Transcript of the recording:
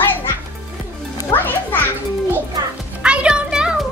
What is that? What is that? Makeup. I don't know.